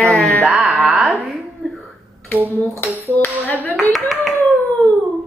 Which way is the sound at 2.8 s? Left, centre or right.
Left.